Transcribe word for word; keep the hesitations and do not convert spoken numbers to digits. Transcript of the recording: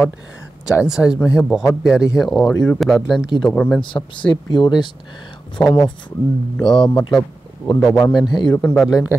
Giant size में है, बहुत प्यारी है। और European blood line की डॉबरमैन सबसे purest form of मतलब डॉबरमैन है। European blood line का।